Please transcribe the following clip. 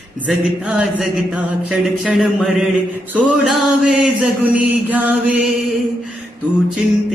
जगता जगता क्षण क्षण मरणे सोडावे जगुनी घ्यावे. तू चिंते.